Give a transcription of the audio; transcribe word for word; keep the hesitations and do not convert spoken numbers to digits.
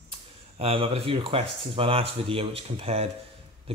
Um, I've had a few requests since my last video which compared the